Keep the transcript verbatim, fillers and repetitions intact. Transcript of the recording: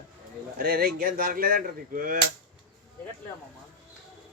అరే రే, ఇంకేం దొరకలేదంటారు నీకు? దిగట్లే మామ.